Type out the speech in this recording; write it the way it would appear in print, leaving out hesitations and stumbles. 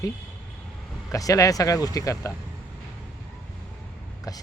कशाला ह्या सगळ्या गोष्टी करता? कशा?